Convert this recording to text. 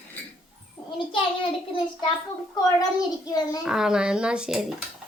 എനിക്ക് അങ്ങനെ എടുക്കുന്ന ഇഷ്ടം. അപ്പം കുഴഞ്ഞിരിക്കുവെന്ന്. ആണോ? എന്നാ ശരി.